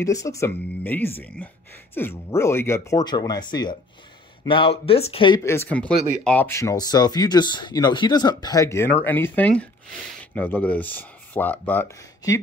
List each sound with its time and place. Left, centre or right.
0.0 s speech: centre